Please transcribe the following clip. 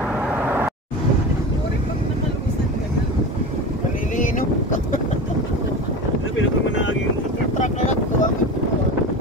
Puri pag nakalusan ka na. Nalilinom. Ano, pinaka managi yung truck na lang ito, ang ito.